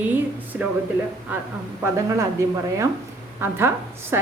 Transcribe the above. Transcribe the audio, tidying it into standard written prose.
ഈ ശ്ലോകത്തിൽ പദങ്ങൾ ആദ്യം പറയാം. അഥ.